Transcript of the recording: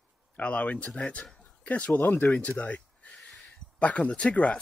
Hello Internet. Guess what I'm doing today? Back on the Tigrat.